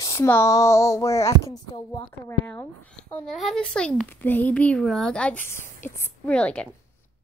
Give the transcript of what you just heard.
Small where I can still walk around. Oh, and then I have this like baby rug. It's really good.